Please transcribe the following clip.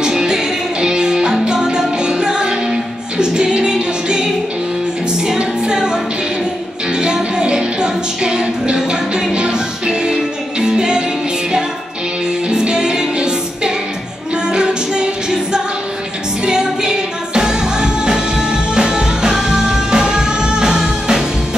Четыре, погода буран, жди меня, жди, в сердце лавины, яркая точка крылатой машины. Звери не спят, звери не спят, в наручных часах стрелки назад.